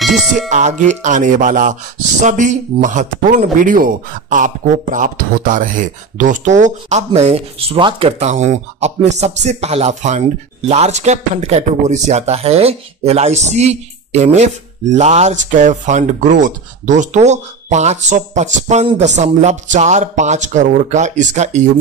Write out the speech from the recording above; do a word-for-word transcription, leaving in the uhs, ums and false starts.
जिससे आगे आने वाला सभी महत्वपूर्ण वीडियो आपको प्राप्त होता रहे। दोस्तों, अब मैं शुरुआत करता हूं अपने सबसे पहला fund large cap fund category से आता है L I C M F large cap fund growth. दोस्तों, पाँच सौ पचपन दशमलव चार पाँच करोड़ का इसका।